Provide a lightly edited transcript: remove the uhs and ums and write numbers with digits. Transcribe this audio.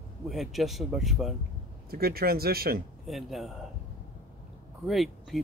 We had just as much fun. It's a good transition. And great people.